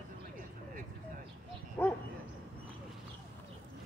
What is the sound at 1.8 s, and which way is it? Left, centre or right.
Dog, centre.